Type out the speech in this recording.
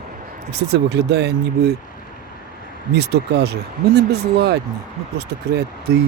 І все це виглядає, ніби місто каже: ми не безладні, ми просто креативні.